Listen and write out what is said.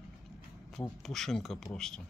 Пушинка просто.